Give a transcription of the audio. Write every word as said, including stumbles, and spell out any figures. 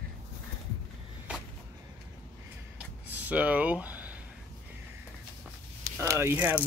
So, uh, you have